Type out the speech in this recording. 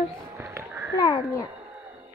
烂面。